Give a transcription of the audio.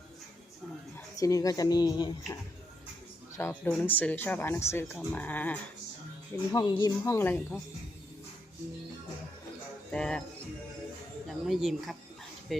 ที่นี่ก็จะมี ชอบดูหนังสือชอบอ่านหนังสือก็มา เป็นห้องยิมห้องอะไรของเขา แต่ ยังไม่ยิมครับไป